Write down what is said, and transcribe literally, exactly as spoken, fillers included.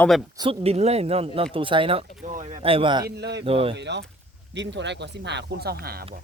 เอาแบบสุดดินเลยเนาะเนาะตู้ไซเนาะ โดยแบบ ไอ้ว่า ดินเลย โดย เนาะดินเท่าไรกว่าสิบห้าคูณยี่สิบห้าบ่